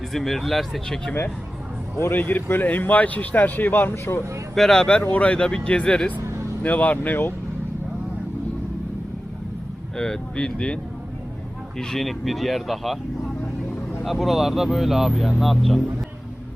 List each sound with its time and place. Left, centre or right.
0.1 s speech: centre
2.0 s speech: left
2.5 s speech: left
4.5 s speech: centre
5.0 s speech: left
6.2 s vehicle: right
6.6 s speech: left
10.0 s speech: centre
11.8 s speech: centre
14.0 s speech: centre